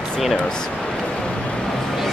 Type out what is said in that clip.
Casinos.